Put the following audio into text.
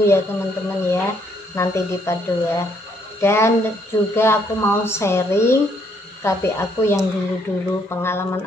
Ya teman-teman ya, nanti di part 2. Dan juga aku mau sharing KB aku yang dulu-dulu, pengalaman.